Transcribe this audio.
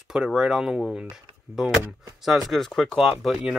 Put it right on the wound. Boom. It's not as good as QuickClot, but you know.